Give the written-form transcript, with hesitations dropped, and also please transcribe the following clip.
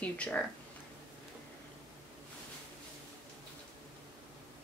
Future.